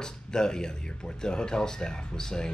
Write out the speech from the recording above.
The airport, the hotel staff was saying.